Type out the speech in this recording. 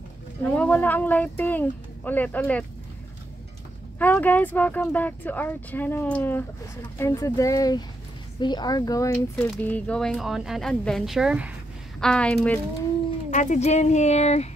Nawawala ang lighting. Ulit, ulit. Hello guys, welcome back to our channel. And today we are going to be going on an adventure. I'm with Ate Jin here.